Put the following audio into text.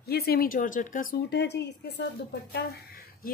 ये semi georgette का suit है जी, इसके साथ दुपट्टा। ये।